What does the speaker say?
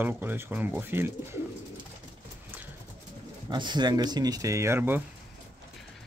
Salut, colegi columbofili! Astăzi am găsit niște iarbă.